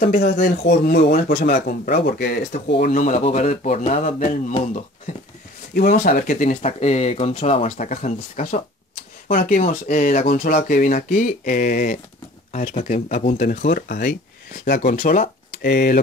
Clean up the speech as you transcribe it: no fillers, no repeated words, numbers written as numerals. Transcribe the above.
Esta empieza a tener juegos muy buenos, por eso me la he comprado, porque este juego no me la puedo perder por nada del mundo. Y bueno, vamos a ver qué tiene esta consola, bueno, esta caja en este caso. Bueno, aquí vemos la consola que viene aquí. A ver, para que apunte mejor, ahí. La consola, lo